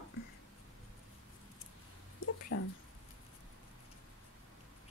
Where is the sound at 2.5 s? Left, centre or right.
Left.